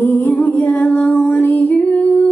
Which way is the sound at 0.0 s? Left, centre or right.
Left.